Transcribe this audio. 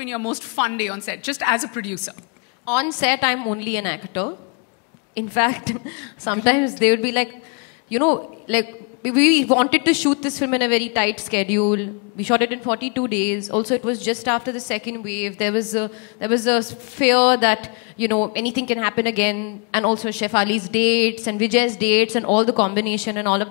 Your most fun day on set, just as a producer? On set, I'm only an actor. In fact, sometimes they would be like, you know, like we wanted to shoot this film in a very tight schedule. We shot it in 42 days. Also, it was just after the second wave. There was a fear that, you know, anything can happen again. And also Shefali's dates and Vijay's dates and all the combination and all of